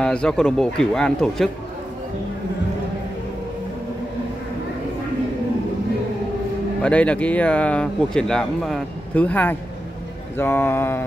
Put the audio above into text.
Do câu lạc bộ Cửu An tổ chức. Và đây là cái cuộc triển lãm thứ hai do.